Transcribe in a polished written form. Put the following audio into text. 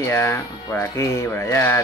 Por aquí, por allá.